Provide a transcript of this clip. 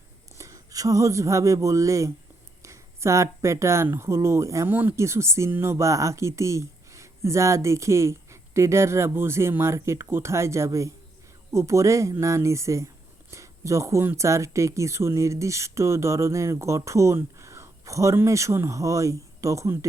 সহজভাবে বললে, chart pattern হলো এমন কিছু চিহ্ন বা আকৃতি যা দেখে ট্রেডাররা বোঝে মার্কেট কোথায় যাবে, উপরে না নিচে। যখন চার্টে কিছু নির্দিষ্ট ধরনের গঠন, ফরমেশন হয়, তখন।